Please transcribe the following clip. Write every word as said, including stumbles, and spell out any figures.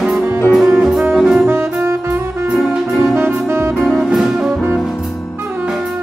(no speech)